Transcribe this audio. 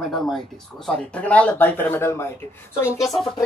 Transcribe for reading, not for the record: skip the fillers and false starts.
Moiety, sorry, trigonal bipyramidal moiety. So in case of